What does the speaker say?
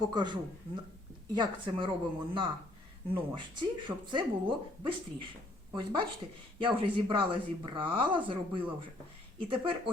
Покажу, як це ми робимо на ножці, щоб це було швидше. Ось бачите, я вже зібрала, зібрала, зробила вже. І тепер.